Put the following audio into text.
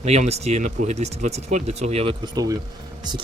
Наявності напруги 220 вольт, для цього я використовую.